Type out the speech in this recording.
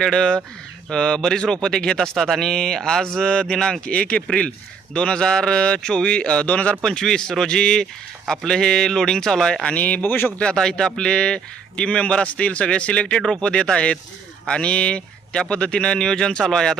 आपल्याकडं बरीच रोपं ते घेत असतात आणि आज दिनांक 1 एप्रिल 2024, 2025 रोजी आपलं हे लोडिंग चालू आहे आणि बघू शकतो आता इथं आपले टीम मेंबर असतील, सगळे सिलेक्टेड रोपं देत आहेत आणि त्या पद्धतीनं नियोजन चालू आहे आता.